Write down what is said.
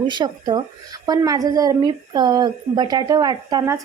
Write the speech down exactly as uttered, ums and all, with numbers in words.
शकतं, पण माझं जर मी बटाटं वाटतानाच.